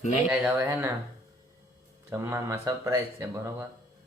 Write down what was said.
નહીં. હવે હે ને જમવામાં સરપ્રાઈઝ છે, બરોબર?